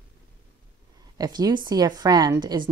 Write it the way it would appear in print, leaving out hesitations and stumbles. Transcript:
If you see a friend is